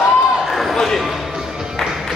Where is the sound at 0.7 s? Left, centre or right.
Centre.